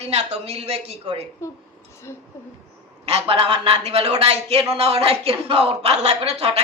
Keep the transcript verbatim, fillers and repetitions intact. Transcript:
না তো মিলবে কি করে? একবার আমার নাতনি বলে ওটাই কেনো না, ওটাই কেনো না, ওর পাল্লায় করে ছটা।